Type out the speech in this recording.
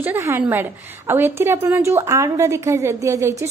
ଯାକ ହ୍ୟାଣ୍ଡମେଡ୍। ଆଉ ଏଥିରେ ଆପଣମାନେ ଯୋଉ ଆର୍ଟ ଗୁଡ଼ା ଦେଖା ଦିଆଯାଇଛି।